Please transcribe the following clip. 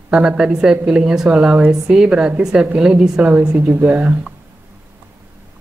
Karena tadi saya pilihnya Sulawesi, berarti saya pilih di Sulawesi juga.